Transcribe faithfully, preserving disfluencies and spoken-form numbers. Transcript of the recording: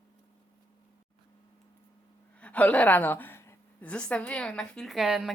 Cholera no. Zostawiłem na chwilkę.